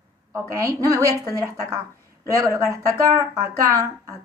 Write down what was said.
¿Ok? No me voy a extender hasta acá. Lo voy a colocar hasta acá, acá, acá.